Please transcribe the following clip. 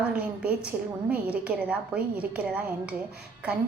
அவர்களின் பேச்சில் உண்மை இருக்கிறதா பொய் இருக்கிறதா என்று கண்.